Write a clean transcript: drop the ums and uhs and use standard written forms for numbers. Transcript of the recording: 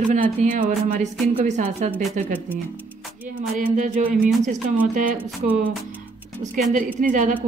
बनाती हैं और हमारी स्किन को भी साथ साथ बेहतर करती हैं। ये हमारे अंदर जो इम्यून सिस्टम होता है उसके अंदर इतनी ज़्यादा।